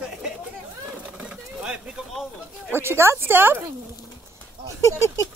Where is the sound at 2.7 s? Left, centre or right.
Right.